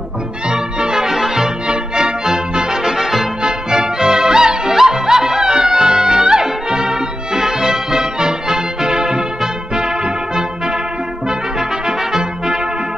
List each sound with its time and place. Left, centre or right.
0.5 s music: right
1.7 s music: right
3.4 s music: right